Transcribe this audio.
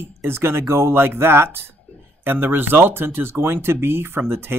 is going to go like that, and the resultant is going to be from the